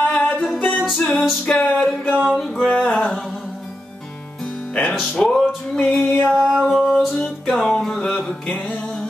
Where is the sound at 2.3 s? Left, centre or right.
Centre.